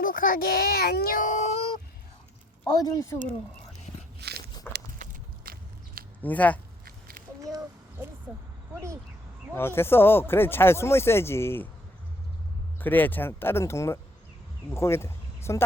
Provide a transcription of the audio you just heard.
행복하게 안녕. 어둠 속으로. 인사. 안녕. 어딨어? 우리. 어, 됐어. 그래, 잘 숨어 있어야지. 그래, 잘 다른 동물 물고기 손.